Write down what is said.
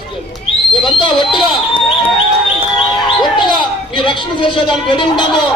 మేమంతా ఒట్టుగా మీ రక్షణ చేసేదానికి రెడీ ఉన్నాము.